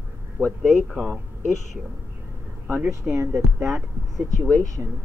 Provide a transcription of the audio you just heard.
what they call issue. Understand that that situation